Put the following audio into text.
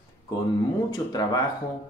Con mucho trabajo.